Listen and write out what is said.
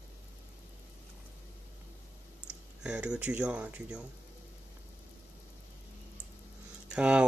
哎呀，这个聚焦啊，聚焦。看啊。